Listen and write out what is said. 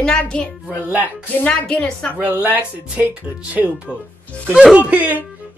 You're not getting. Relax. You're not getting something. Relax and take a chill pill. Cause you up here.